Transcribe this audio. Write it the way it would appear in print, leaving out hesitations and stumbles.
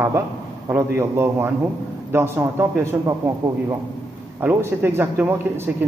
Sahaba, radiyallahu anhum, dan 100 an, personn pa pou ankor vivan. Alor, se exakteman seki